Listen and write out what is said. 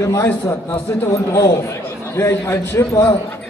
Gemeistert nach Sitte und Brauch, wär ich ein Schipper.